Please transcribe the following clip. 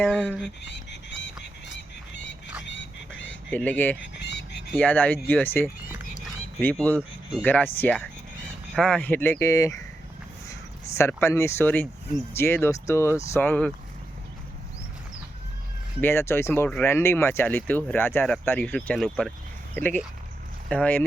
એટલે કે યાદ આવી જ ગયું હશે, વિપુલ ગરાસિયા. હા, એટલે કે સરપંચની સોરી, જે દોસ્તો સોંગ 2024માં બહુ ટ્રેન્ડિંગમાં ચાલ્યું હતું રાજા રફતાર યુટ્યુબ ચેનલ ઉપર. એટલે કે એમની.